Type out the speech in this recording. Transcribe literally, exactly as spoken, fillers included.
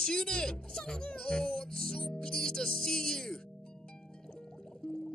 Tunic! Oh, I'm so pleased to see you.